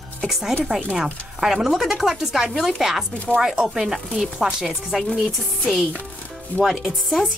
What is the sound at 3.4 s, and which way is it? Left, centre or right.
Speech, right.